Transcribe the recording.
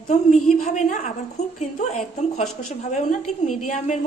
একদম মিহিভাবে না, আবার খুব কিন্তু একদম খসখসে ভাবেও না, ঠিক মিডিয়ামের।